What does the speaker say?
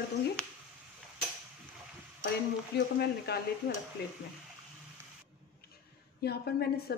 दूंगी और इन मूंगफलियों को मैं निकाल लेती हूँ अलग प्लेट में। यहाँ पर मैंने।